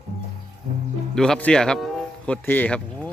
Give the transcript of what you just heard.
ดูครับเสื้อครับโคตรเท่ครับ